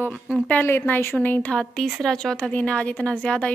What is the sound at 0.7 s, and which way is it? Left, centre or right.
Speech, left.